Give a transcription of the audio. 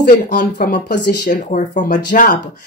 Moving on from a position or from a job.